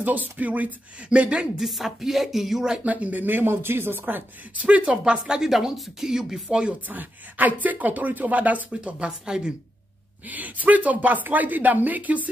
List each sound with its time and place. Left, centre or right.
0.0 s speech: right
1.6 s speech: centre
2.8 s speech: right
4.6 s speech: right
6.9 s speech: right
8.8 s speech: centre
10.2 s speech: right